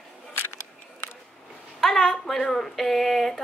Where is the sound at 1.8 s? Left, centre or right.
Centre.